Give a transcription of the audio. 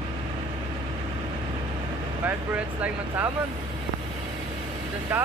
Beispiel jetzt legen wir zusammen. Das